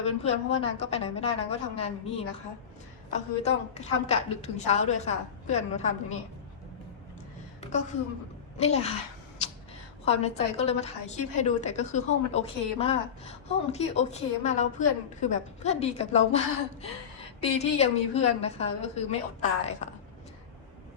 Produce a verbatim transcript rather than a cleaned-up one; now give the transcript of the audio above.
เป็นเพื่อนเพราะว่านางก็ไปไหนไม่ได้นางก็ทำงานอยู่นี่นะคะ ก็คือต้องทำกะดึกถึงเช้าด้วยค่ะ เพื่อนหนูทำอยู่นี่ ก็คือนี่แหละค่ะ ความในใจก็เลยมาถ่ายคลิปให้ดู แต่ก็คือห้องมันโอเคมาก ห้องที่โอเคมากแล้วเพื่อนคือแบบเพื่อนดีกับเรามาก ดีที่ยังมีเพื่อนนะคะ ก็คือไม่อดตายค่ะ